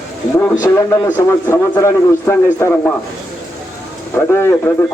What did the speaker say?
3 సిలిండర్లు సంవత్సరానికి ఉచితంగా ఇస్తారమ్మా. ప్రతి